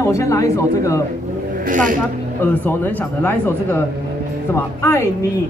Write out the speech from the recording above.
我先来一首这个大家耳熟能详的，来一首这个什么爱你。